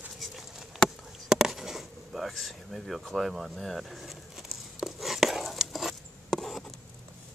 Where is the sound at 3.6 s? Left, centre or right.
Centre.